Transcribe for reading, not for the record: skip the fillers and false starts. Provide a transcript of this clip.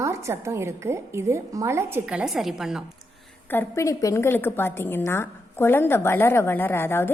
சத்தம் இருக்குது. இது மலச்சிக்கலை சரி பண்ணும். கர்ப்பிணி பெண்களுக்கு பார்த்தீங்கன்னா குழந்தை வளர வளர, அதாவது